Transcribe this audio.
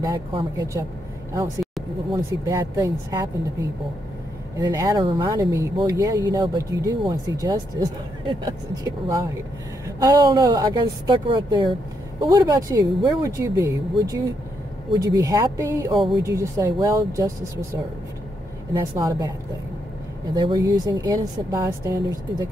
Bad karma catch up. I don't want to see bad things happen to people. And then Adam reminded me, well, yeah, you know, but you do want to see justice. I said, you're right. I don't know. I got stuck right there. But what about you? Where would you be? Would you be happy, or would you just say, well, justice was served? And that's not a bad thing. And they were using innocent bystanders.